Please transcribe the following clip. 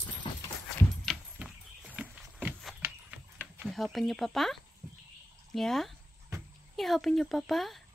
You helping your papa? Yeah? You helping your papa?